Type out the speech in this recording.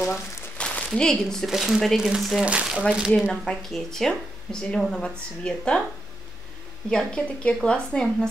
Леггинсы. Почему-то леггинсы в отдельном пакете зеленого цвета. Яркие такие, классные. На